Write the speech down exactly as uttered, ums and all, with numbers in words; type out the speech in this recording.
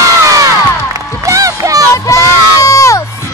Good job, Kels!